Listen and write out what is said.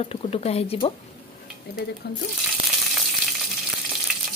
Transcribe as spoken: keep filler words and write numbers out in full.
ଠୁକୁଠୁକା ହେଇଯିବ। ଏବେ ଦେଖନ୍ତୁ।